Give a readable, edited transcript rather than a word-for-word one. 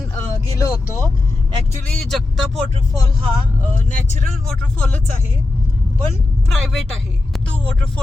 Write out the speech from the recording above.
गेलो होतो. Actually Jagtap waterfall हा नॅचरल वॉटरफॉलच आहे, पण प्रायव्हेट आहे तो वॉटरफॉल.